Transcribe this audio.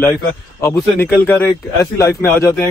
Life है, अब उसे निकल कर एक ऐसी लाइफ में आ जाते हैं।